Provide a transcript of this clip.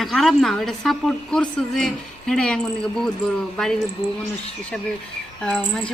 খারাপ না, এটা সাপোর্ট করছে যে হেডাই আঙ্গুর বহুত বড় বাড়ির বউ মানুষ হিসাবে মানুষ।